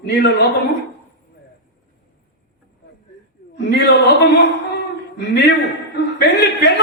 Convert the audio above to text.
నీలో లోపము, నీలో లోపము, నీవు పెళ్లి.